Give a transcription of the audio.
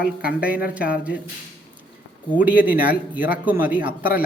Container charge കൂടിയതിനാൽ ഇറക്കുമതി അത്ര.